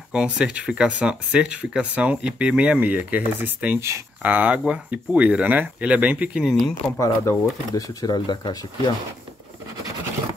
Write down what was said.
Com certificação IP66, que é resistente à água e poeira, né? Ele é bem pequenininho comparado ao outro. Deixa eu tirar ele da caixa aqui, ó.